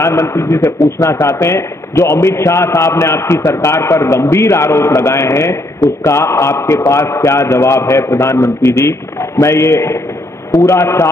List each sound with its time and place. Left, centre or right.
0.0 s a man's voice: left